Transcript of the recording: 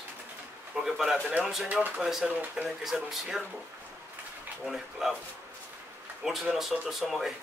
Porque para tener un señor tienes que ser un siervo o un esclavo. Muchos de nosotros somos